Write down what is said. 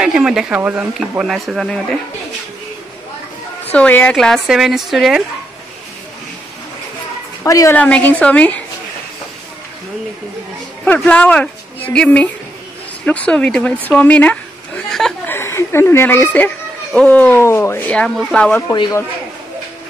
এতিয়া মই দেখাব যাম কি বনাইছে জানো সিহঁতে। চ' এয়া class 7 student. What you all are making, show me? Flower. Give me. Looks so beautiful. It's for me, na? ইমান ধুনীয়া লাগিছে। অ' এয়া মোৰ ফ্লাৱাৰ পৰি গ'ল।